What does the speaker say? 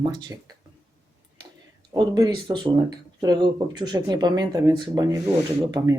Maciek. Odbyli stosunek, którego Kopciuszek nie pamięta, więc chyba nie było czego pamiętać.